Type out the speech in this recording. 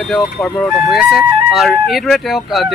তেওঁ কৰ্মৰত হৈ আছে আৰু এইদৰে তেওঁক।